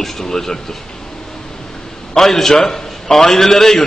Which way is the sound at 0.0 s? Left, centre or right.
Centre.